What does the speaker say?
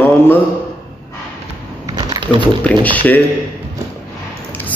Nome, eu vou preencher.